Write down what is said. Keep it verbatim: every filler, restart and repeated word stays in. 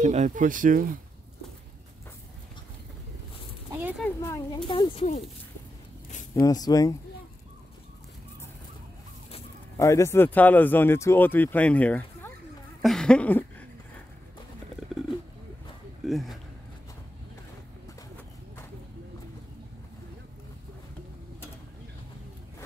Can I push you? I guess I'm wrong. Then down the swing. You wanna swing? Yeah. All right, this is the toddler zone. You're too old to be playing here. No, it's not.